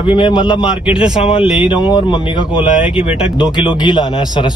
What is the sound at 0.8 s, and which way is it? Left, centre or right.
Speech, centre.